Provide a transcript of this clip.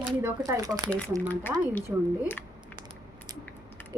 ఇది ఒక type of Lay's అనమాట. ఇది చూడండి.